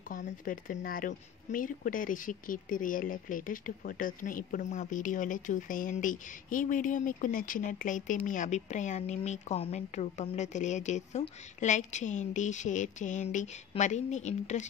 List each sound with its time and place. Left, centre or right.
0.1 s speech: left